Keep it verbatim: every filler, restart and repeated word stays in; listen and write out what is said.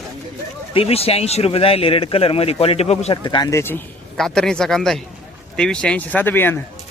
तेवीसशे ऐंशी रुपये जायले. Red colour मध्ये क्वालिटी बघू शकता कांद्याची. कातरणीचा कांदा आहे. तेवीसशे ऐंशी. साधं बियाणं.